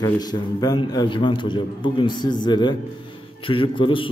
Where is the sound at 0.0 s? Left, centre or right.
Centre.